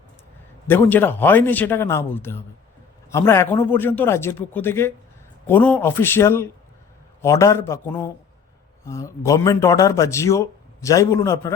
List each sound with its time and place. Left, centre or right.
0.7 s a man's voice: centre